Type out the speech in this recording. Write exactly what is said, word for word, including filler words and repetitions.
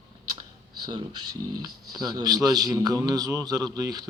сорок шість. Так, пішла жінка внизу, зараз буде їхати.